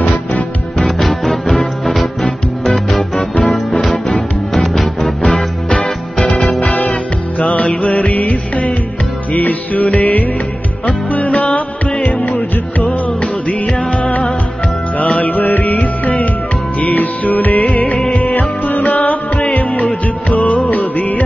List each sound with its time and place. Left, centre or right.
0.7 s music: centre
6.6 s music: left
17.9 s music: left
18.2 s music: left
20.5 s music: left